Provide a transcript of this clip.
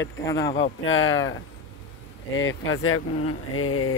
De carnaval para fazer algum.